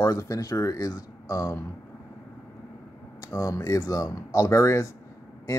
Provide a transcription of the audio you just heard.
As a finisher is Olivarez. And